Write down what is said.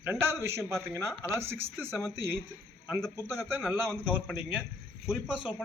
ரெண்டாவது விஷயம் பார்த்தீங்கன்னா, அதாவது 6th 7th 8th அந்த புத்தகத்தை நல்லா வந்து கவர் பண்ணிக்கங்க. குறிப்பாக சொல்ல.